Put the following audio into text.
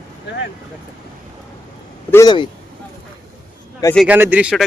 ওদিকে যাবি? গাইস, এখানে দৃশ্যটা।